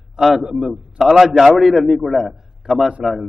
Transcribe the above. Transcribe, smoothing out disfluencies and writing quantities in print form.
చాలా జావళీలన్నీ కూడా ఖమాస్ రాగంలో.